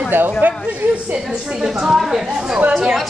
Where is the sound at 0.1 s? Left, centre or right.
Right.